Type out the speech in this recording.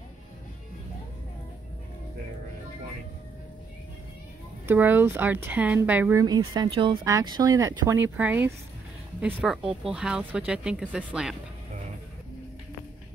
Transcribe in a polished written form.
They're 20. Throws are 10 by Room Essentials. Actually, that 20 price is for Opal House, which I think is this lamp.